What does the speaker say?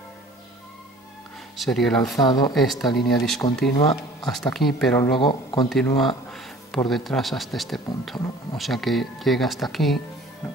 Sería el alzado, esta línea discontinua hasta aquí, pero luego continúa por detrás hasta este punto, ¿no? O sea que llega hasta aquí, ¿no?